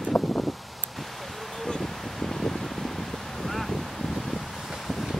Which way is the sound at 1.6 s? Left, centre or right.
Centre.